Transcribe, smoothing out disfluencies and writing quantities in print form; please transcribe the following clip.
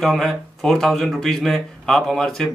कम है, 4000 रुपीज़ में आप हमारे से।